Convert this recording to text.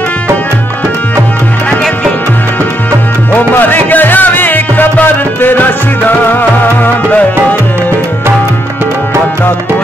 او مر گیا وی قبر تیرا شراں دا اے۔ او بندہ۔